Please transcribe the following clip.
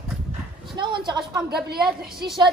شنو هو انت غتبقى مقابل هاد الحشيش؟